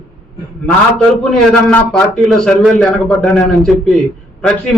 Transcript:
నా తరపున ఏదన్నా పార్టీలో సర్వేలు వెనకబడ్డానని చెప్పి ప్రతి